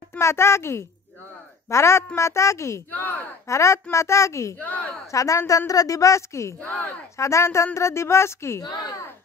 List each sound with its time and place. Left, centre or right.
0.2 s speech: left
2.9 s speech: left
3.4 s speech: left
4.6 s speech: left
5.0 s speech: left
5.7 s speech: left